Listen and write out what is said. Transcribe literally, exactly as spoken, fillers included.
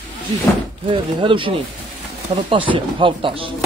زيد هذه، هذا وشنو هذا؟ ال tache تاعو، ها ال tache.